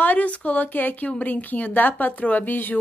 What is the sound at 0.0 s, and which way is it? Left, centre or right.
A woman's voice, left.